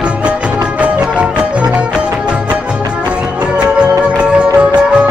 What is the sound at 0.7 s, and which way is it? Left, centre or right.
Music, right.